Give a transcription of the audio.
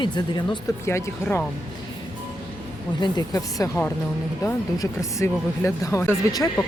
За 95 грам. Ой, гляньте, яке все гарне у них, да? Дуже красиво виглядає. Зазвичай по